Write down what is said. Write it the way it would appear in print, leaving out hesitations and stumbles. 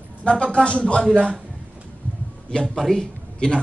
Napagkasunduan nila, yan pare,